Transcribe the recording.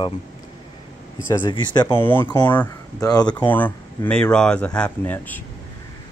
He says if you step on one corner, the other corner may rise a half an inch.